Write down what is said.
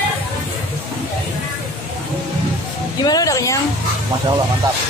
Gimana, udah kenyang? Masya Allah, mantap.